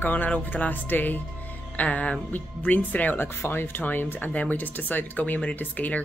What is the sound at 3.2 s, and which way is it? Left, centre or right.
Speech, left.